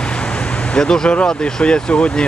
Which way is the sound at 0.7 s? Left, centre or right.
Centre.